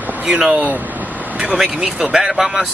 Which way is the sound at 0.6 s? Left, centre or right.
Right.